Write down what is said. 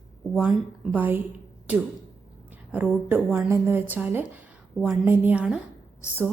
1 by 2. Root 1 എന്ന് വെച്ചാൽ 1 തന്നെയാണ്. സോ